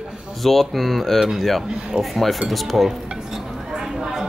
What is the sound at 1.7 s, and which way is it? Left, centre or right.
Speech, right.